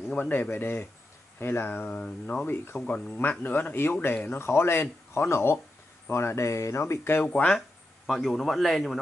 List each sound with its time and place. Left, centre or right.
0.2 s speech: left
1.9 s a sound: centre
2.4 s speech: left
2.9 s speech: centre
7.3 s a sound: centre
8.1 s a man's voice: centre